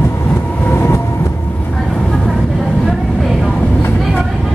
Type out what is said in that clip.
Annuncio cancellazione treno. Il treno